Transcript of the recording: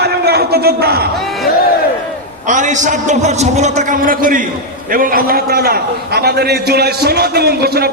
এবং আহত যোদ্ধা। আর এই 7 দফার সফলতা কামনা করি এবং আল্লাহ তাআলা আমাদের এই জুলাই সনদ এবং ঘোষণা।